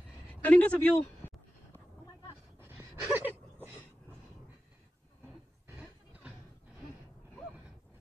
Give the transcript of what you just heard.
Kanindot sa view.